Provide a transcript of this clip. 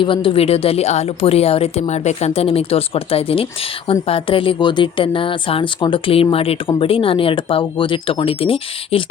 ಈ ಒಂದು ವಿಡಿಯೋದಲ್ಲಿ ಆಲೂ ಪೂರಿ ಯಾವ ರೀತಿ ಮಾಡಬೇಕಂತ ನಿಮಗೆ ತೋರಿಸ್ಕೊಡ್ತಾ ಇದ್ದೀನಿ. ಒಂದು ಪಾತ್ರೆಯಲ್ಲಿ ಗೋಧಿ ಹಿಟ್ಟನ್ನು ಸಾಣಿಸ್ಕೊಂಡು ಕ್ಲೀನ್ ಮಾಡಿ ಇಟ್ಕೊಂಬಿಡಿ. ನಾನು 2 ಪಾವು ಗೋಧಿ ಹಿಟ್ಟು ತೊಗೊಂಡಿದ್ದೀನಿ. ಇಲ್ಲಿ.